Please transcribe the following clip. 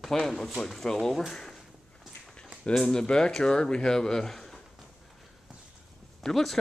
Plant looks like it fell over. Then in the backyard we have a, it looks